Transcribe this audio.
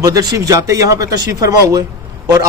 बदर शरीफ जाते यहाँ पे तशरीफ फरमा हुए और।